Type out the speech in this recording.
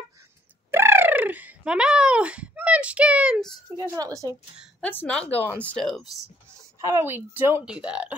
Meow, Munchkins! You guys are not listening. Let's not go on stoves. How about we don't do that?